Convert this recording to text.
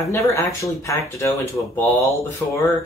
I've never actually packed dough into a ball before.